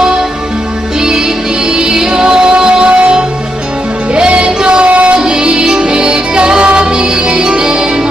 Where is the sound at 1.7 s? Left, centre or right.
Right.